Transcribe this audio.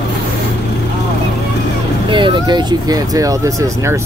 And in case you can't tell, this is Nurse.